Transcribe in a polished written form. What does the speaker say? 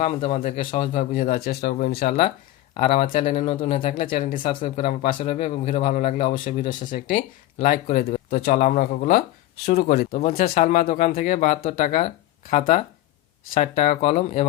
আমি তোমাদেরকে সহজভাবে বুঝিয়ে দেওয়ার চেষ্টা করবো ইনশাআল্লাহ। আর আমার চ্যানেলে নতুন হয়ে থাকলে চ্যানেলটি সাবস্ক্রাইব করে আমার পাশে রবে এবং ভিডিও ভালো লাগলে অবশ্যই ভিডিও শেষে একটি লাইক করে দেবে। তো চলো আমরা অঙ্কগুলো শুরু করি। তো বলছে সালমা দোকান থেকে 72 টাকা খাতা, 60 টাকা কলম এবং